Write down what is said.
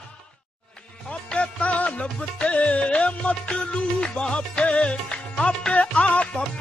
आपे तालब ते मतलूब आपे, आपे आप।